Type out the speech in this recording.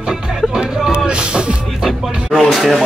I don't understand.